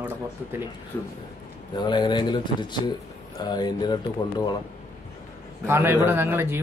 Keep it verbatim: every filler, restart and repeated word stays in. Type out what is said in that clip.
ഇവിടെ മൊത്തത്തിൽ. ഞങ്ങൾ എങ്ങനെയെങ്കിലും തിരിച്ച് ആ, ഇന്ത്യയിലോട്ട് കൊണ്ടുപോകണം. കാരണം ഇവിടെ ഞങ്ങളെ.